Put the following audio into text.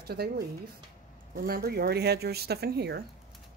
After they leave, remember you already had your stuff in here.